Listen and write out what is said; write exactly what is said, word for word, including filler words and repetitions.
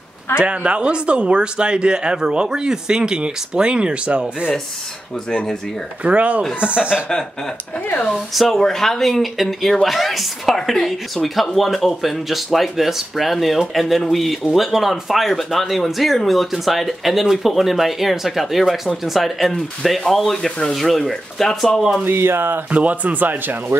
Dan, that was the worst idea ever. What were you thinking? Explain yourself. This was in his ear. Gross. Ew. So we're having an earwax party. So we cut one open just like this, brand new, and then we lit one on fire, but not in anyone's ear, and we looked inside, and then we put one in my ear and sucked out the earwax and looked inside, and they all looked different. It was really weird. That's all on the, uh, the What's Inside channel. We're